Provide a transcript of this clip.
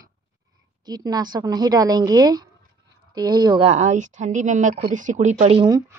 कीटनाशक नहीं डालेंगे तो यही होगा। इस ठंडी में मैं खुद सिकुड़ी पड़ी हूँ।